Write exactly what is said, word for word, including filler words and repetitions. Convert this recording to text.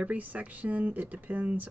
Every section, it depends.